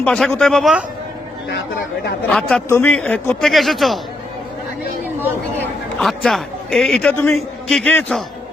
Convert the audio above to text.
বাসা কোথায় বাবা? আচ্ছা, তুমি কোত্থেকে এসেছো? আচ্ছা, এটা তুমি কি খেয়েছ?